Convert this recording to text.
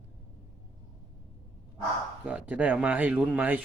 ก็จะได้เอามาให้ลุ้นมาให้